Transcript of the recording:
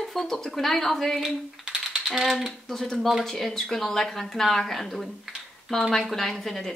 Ik vond het op de konijnenafdeling. En er zit een balletje in. Ze kunnen al lekker aan knagen en doen. Maar mijn konijnen vinden dit